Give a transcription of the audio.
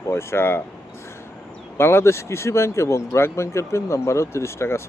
পয়সা। বাংলাদেশ কৃষি ব্যাংক এবং ব্র্যাক ব্যাংকের পিন নাম্বারেও 30 টাকা।